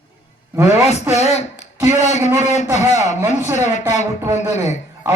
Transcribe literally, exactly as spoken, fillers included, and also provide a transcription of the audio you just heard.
ವ್ಯವಸ್ಥೆ ಕೀಳಾಗಿ ನೋಡುವಂತಹ ಮನುಷ್ಯರ ಒಟ್ಟಾಗಿ ಹುಟ್ಟು ಬಂದೇನೆ.